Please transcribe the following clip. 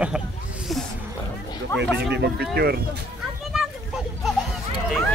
Hindi pwedeng hindi magpicture.